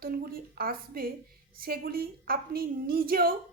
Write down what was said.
আসবে সেগুলি আপনি নিজেও।